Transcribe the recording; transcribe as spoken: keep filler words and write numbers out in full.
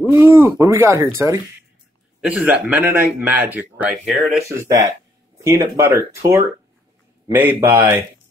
Ooh, what do we got here, Teddy? This is that Mennonite magic right here. This is that peanut butter torte made by